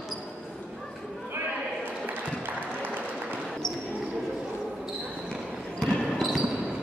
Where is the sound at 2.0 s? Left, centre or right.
Right.